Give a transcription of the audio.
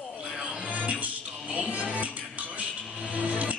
Fall down, you'll stumble, you'll get pushed.